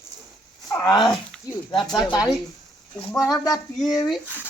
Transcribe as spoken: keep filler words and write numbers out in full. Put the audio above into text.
આ, લા, તારી ઉંમર હતા પીએ એવી.